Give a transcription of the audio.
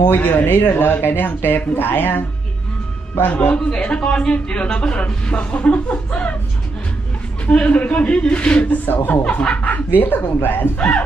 Mua vừa đi rồi lờ cái này hàng trẹp một cái ha. Ba Ôi, cứ ghé ta con như chỉ là nó bắt đầu. Xấu hổ. Biết là còn rẻ.